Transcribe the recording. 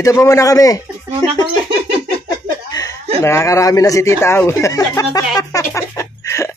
Dito po muna kami. Muna kami. Nakakarami na si Tita Au.